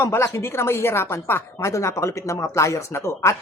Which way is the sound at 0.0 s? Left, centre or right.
Left.